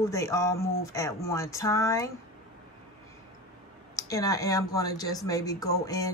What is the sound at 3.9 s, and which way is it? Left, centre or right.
Speech, centre.